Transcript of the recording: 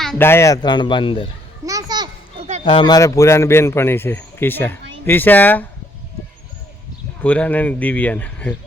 ડાયા ત્રણ બાંદર. ના સર. આ મારે પુરાની બેનપણી છે કિશા. કિશા પુરાને ને દિવ્યાને.